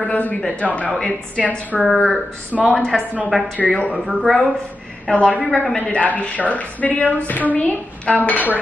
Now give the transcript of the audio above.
For those of you that don't know, it stands for small intestinal bacterial overgrowth. And a lot of you recommended Abbey Sharp's videos for me, which were